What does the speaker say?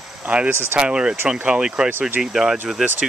Hi, this is Tyler at Troncalli Chrysler Jeep Dodge with this